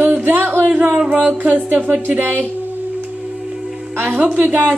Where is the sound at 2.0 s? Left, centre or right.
Right.